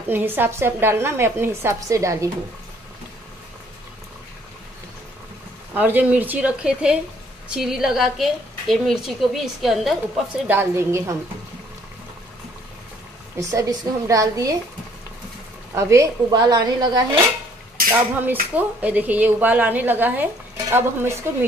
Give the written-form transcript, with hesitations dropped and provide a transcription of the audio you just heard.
अपने हिसाब से आप डालना, मैं अपने हिसाब से डाली हूँ। और जो मिर्ची रखे थे चीरी लगा के, ये मिर्ची को भी इसके अंदर ऊपर से डाल देंगे हम। ये सब इसको हम डाल दिए। अब ये उबाल आने लगा है, तो अब हम इसको, ये देखिए ये उबाल आने लगा है, अब हम इसको।